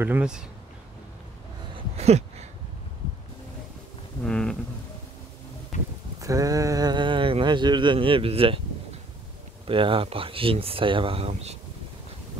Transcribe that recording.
Руліміз. Так, мына жерде не бізде? Бля, парк, Жеңіс саябағы.